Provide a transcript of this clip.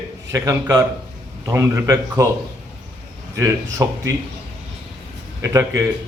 সেখানকার ধর্মনিরপেক্ষ যে শক্তি, এটাকে।